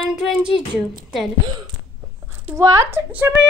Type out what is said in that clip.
22. Then what?